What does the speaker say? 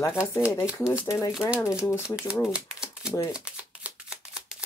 Like I said, they could stand their ground and do a switcheroo, but.